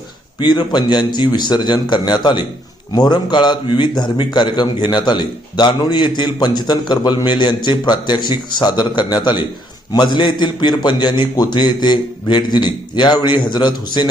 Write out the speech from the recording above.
पीर पंजांची विसर्जन करण्यात आले. मोहरम काळात विविध धार्मिक कार्यक्रम घेण्यात आले. दानोळी येथील पंचतन करबल मेल यांचे प्रात्यक्षिक सादर करण्यात आले. मजले येथील पीर पंजांनी कोथळी येथे भेट दिली. यावेळी हजरत हुसेन.